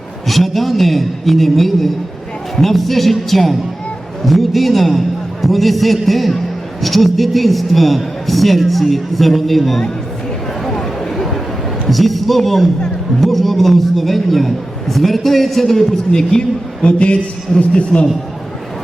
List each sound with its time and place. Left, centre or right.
0.3 s a man's voice: centre
10.7 s a sound: centre
11.9 s a man's voice: centre
16.1 s a woman's voice: left
17.0 s a man's voice: left